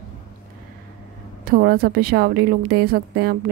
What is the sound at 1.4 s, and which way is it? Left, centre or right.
A woman's voice, right.